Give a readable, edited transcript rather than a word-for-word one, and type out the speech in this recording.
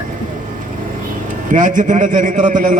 രാജ്യത്തിന്റെ ചരിത്രത്തിലെ.